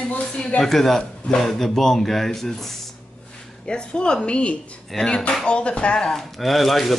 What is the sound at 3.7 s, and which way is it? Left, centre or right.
Speech, centre.